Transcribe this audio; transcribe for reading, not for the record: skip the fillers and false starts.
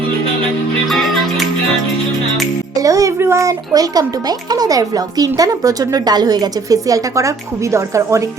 Hello everyone, welcome to my another vlog. স্কিনটা না প্রচন্ড ডাল হয়ে গেছে, ফেসিয়ালটা করার খুবই দরকার। অনেক।